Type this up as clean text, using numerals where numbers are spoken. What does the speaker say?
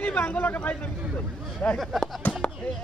আঙ্গুলকে।